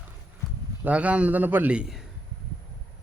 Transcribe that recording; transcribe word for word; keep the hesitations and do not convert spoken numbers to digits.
ഇതാ കാണുന്നതാണ് പള്ളി.